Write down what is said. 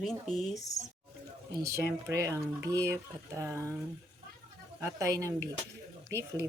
Green peas. And syempre, ang beef at ang atay ng beef. Beef liver.